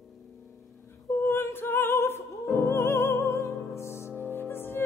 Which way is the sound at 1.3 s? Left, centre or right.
Left.